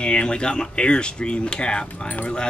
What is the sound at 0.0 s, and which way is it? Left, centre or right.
Speech, left.